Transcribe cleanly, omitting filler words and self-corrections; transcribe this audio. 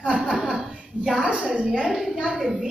Γεια σας, λέμε, μια.